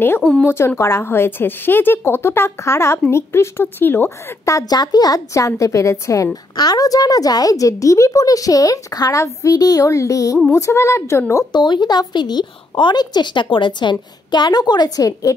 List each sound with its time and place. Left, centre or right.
0.5 s a woman's voice: left
4.5 s a woman's voice: left
4.7 s a woman's voice: left
5.3 s a woman's voice: left
6.5 s a woman's voice: left
11.5 s a woman's voice: left
15.3 s a woman's voice: left